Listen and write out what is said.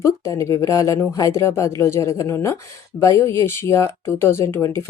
దాని వివరాలను హైదరాబాద్లో జరగనున్న బయో ఏషియా 2025.